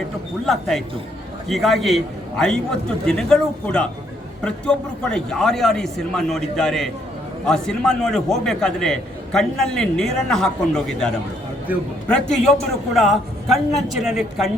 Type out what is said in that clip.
Full ಆಗ್ತಾ ಇತ್ತು. ಹೀಗಾಗಿ 50 ದಿನಗಳೂ ಕೂಡ ಪ್ರತಿಯೊಬ್ಬರು ಕೂಡ ಯಾರ್ಯಾರು ಈ ಸಿನಿಮಾ ನೋಡಿದ್ದಾರೆ, ಆ ಸಿನಿಮಾ ನೋಡಿ ಹೋಗಬೇಕಾದ್ರೆ ಕಣ್ಣಲ್ಲಿ ನೀರನ್ನು ಹಾಕ್ಕೊಂಡು ಹೋಗಿದ್ದಾರೆ ಅವರು. ಪ್ರತಿಯೊಬ್ಬರು ಕೂಡ ಕಣ್ಣಂಚಿನಲ್ಲಿ.